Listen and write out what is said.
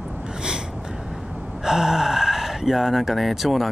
はあ、いやーなんかね、長男。